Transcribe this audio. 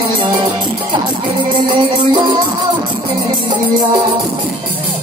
का कर गेले गुया उड़ गेले।